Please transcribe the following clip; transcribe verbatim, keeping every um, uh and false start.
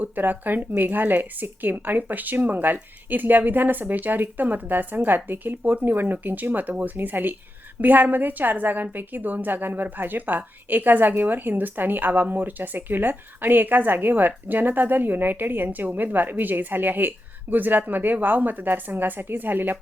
उत्तराखंड, मेघालय, सिक्कीम आणि पश्चिम बंगाल इथल्या विधानसभेच्या रिक्त मतदारसंघात देखील पोटनिवडणुकींची मतमोजणी झाली. बिहारमध्ये चार जागांपैकी दोन जागांवर भाजपा, एका जागेवर हिंदुस्थानी आवाम मोर्चा सेक्युलर आणि एका जागेवर जनता दल युनायटेड यांचे उमेदवार विजयी झाले आहे. गुजरातमध्ये वाव मतदारसंघासाठी झालेल्या.